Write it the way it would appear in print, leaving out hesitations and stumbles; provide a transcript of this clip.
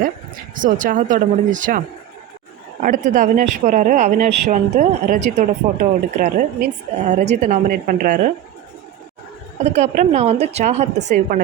So சாஹத்தோட முடிஞ்சிச்சா? அடுத்தது அவினாஷ் போகிறாரு. அவினாஷ் வந்து ரஜித்தோட ஃபோட்டோ எடுக்கிறாரு. மீன்ஸ் ரஜித்தை நாமினேட் பண்ணுறாரு. அதுக்கப்புறம் நான் வந்து சாஹத்தை சேவ் பண்ண.